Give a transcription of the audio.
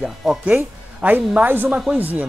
ok? Aí mais uma coisinha.